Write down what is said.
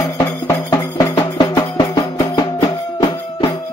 (no speech)